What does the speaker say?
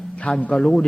ท่านก็รู้